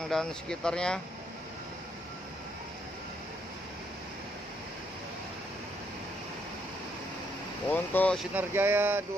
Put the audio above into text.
Dan sekitarnya. Untuk Sinarjaya